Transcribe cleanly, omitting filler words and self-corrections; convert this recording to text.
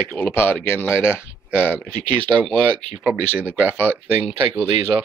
Take it all apart again later. If your keys don't work, you've probably seen the graphite thing. Take all these off.